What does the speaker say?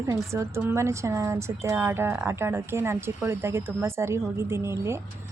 Friends, ತುಂಬಾ ಚೆನ್ನಾಗಿ ಅನಿಸುತ್ತೆ ಆಟ ಆಡೋಕ್ಕೆ. ನಾನು ಚಿಕ್ಕವಳಿದ್ದಾಗೆ ತುಂಬ ಸಾರಿ ಹೋಗಿದ್ದೀನಿ ಇಲ್ಲಿ.